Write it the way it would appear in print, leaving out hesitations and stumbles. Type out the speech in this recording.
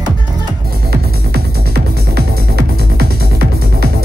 (no speech)